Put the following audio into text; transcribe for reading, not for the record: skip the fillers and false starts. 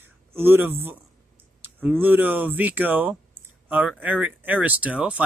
Ludovico Ariosto,